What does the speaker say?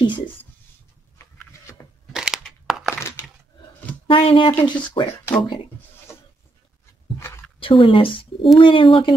Pieces. 9.5 inches square. Okay. Two in this linen looking.